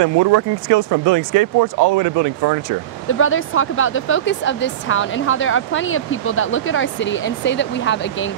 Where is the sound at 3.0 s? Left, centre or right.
Left.